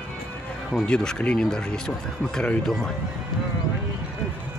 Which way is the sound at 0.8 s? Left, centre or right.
Centre.